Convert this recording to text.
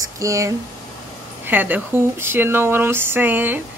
Skin. Had the hoops, you know what I'm saying?